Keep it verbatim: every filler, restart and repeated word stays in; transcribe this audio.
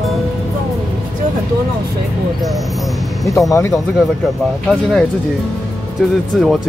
这种就很多那种水果的。嗯，你懂吗？你懂这个的梗吗？他现在也自己就是自我解。